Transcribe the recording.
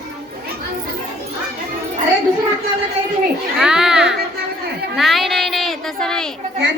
अरे, दुसरा हात लावला काही तुम्ही? हा. नाही नाही नाही, तसं नाही.